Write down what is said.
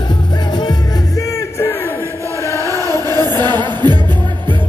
Gente! Vitória alcançar.